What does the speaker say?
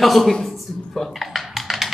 Ist super.